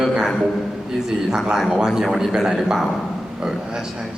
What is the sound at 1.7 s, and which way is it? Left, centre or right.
A man's voice, centre.